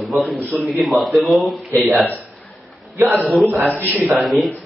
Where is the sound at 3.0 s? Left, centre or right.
Centre.